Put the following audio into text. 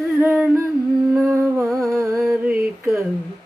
శరణన్న వారి.